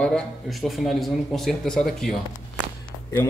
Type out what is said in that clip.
Agora eu estou finalizando o conserto dessa daqui, ó. É uma